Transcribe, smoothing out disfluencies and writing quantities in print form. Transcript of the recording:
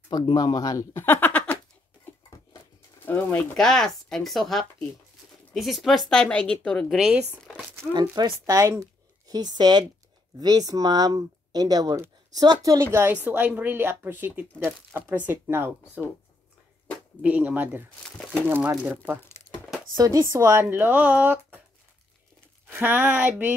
Pagmamahal. Oh my gosh, I'm so happy. This is first time I get to Grace, and first time he said, "This mom in the world." So actually, guys, so I'm really appreciated that, appreciate now. So being a mother pa. So this one, look. Hi, baby.